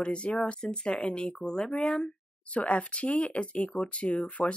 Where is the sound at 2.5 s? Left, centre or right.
Left.